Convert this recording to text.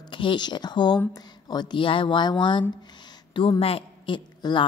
Cage at home or DIY one. Do make it large.